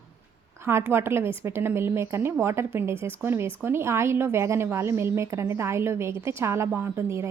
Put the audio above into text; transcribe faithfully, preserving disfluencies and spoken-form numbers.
Hot వాటర్లో వేసి పెట్టిన మిల్ మేకర్ని వాటర్ పిండేసేసుకొని వేసుకొని ఆయిల్లో వేగనివ్వాలి. మిల్ మేకర్ అనేది ఆయిల్లో వేగితే చాలా బాగుంటుంది. ఈ.